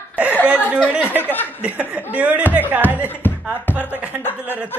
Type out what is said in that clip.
ഡ്യൂഡിന്റെ കാല് അപ്പുറത്തെ കണ്ടത്തിലൊരു.